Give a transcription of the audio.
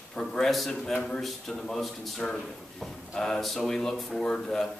progressive members to the most conservative. So we look forward.